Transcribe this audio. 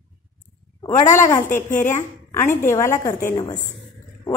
वडाला घालते फेऱ्या आणि देवाला करते नवस.